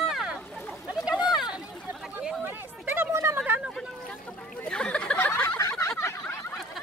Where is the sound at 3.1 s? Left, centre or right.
Right.